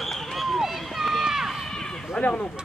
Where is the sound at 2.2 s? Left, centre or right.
Left.